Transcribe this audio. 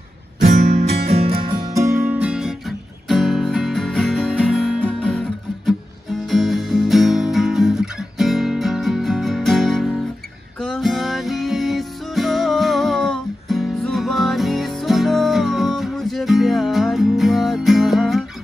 कहानी सुनो, जुबानी सुनो, मुझे प्यार हुआ था।